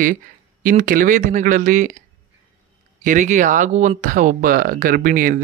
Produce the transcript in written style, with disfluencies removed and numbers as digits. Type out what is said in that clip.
ಇನ್ನು ಕೆಲವೇ ದಿನಗಳಲ್ಲಿ ಹೆರಿಗೆ ಆಗುವಂತಹ ಒಬ್ಬ ಗರ್ಭಿಣಿ.